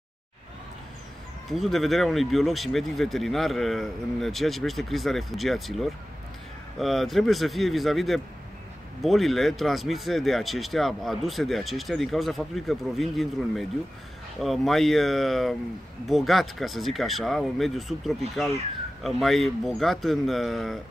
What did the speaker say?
Punctul de vedere al unui biolog și medic veterinar în ceea ce privește criza refugiaților trebuie să fie vis-a-vis de bolile transmise de aceștia, aduse de aceștia, din cauza faptului că provin dintr-un mediu mai bogat, ca să zic așa, un mediu subtropical mai bogat în